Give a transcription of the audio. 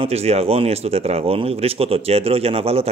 Τις διαγώνιες του τετραγώνου, βρίσκω το κέντρο για να βάλω τα